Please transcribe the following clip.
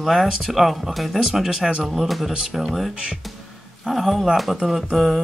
Last two, oh, okay, this one just has a little bit of spillage. Not a whole lot, but the